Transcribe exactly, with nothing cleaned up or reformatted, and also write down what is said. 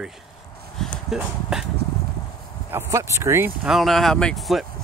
A flip screen. I don't know how to make flip.